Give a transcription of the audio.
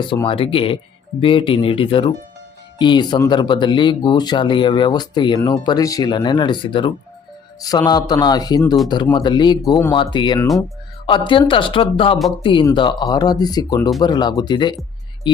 ಸುಮಾರಿಗೆ ಭೇಟಿ ನೀಡಿದರು. ಈ ಸಂದರ್ಭದಲ್ಲಿ ಗೋಶಾಲೆಯ ವ್ಯವಸ್ಥೆಯನ್ನು ಪರಿಶೀಲನೆ ನಡೆಸಿದರು. ಸನಾತನ ಹಿಂದೂ ಧರ್ಮದಲ್ಲಿ ಗೋಮಾತೆಯನ್ನು ಅತ್ಯಂತ ಶ್ರದ್ಧಾ ಭಕ್ತಿಯಿಂದ ಆರಾಧಿಸಿಕೊಂಡು ಬರಲಾಗುತ್ತಿದೆ.